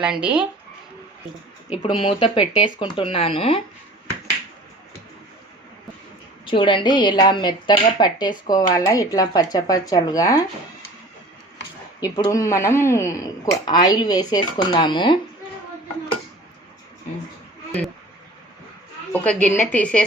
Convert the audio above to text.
అండి. ఇప్పుడు మూత పెట్టేసుకుంటున్నాను. చూడండి, ఇలా మెత్తగా పట్టేసుకోవాలా, ఇట్లా పచ్చపచ్చలుగా. ఇప్పుడు మనం ఆయిల్ వేసేసుకుందాము. ఒక గిన్నె తీసే.